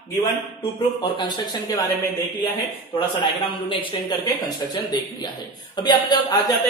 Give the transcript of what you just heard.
Given, to proof और construction के बारे में देख लिया है। थोड़ा सा डायग्राम हम लोग ने एक्सटेंड करके कंस्ट्रक्शन देख लिया है। अभी आप लोग आ जाते।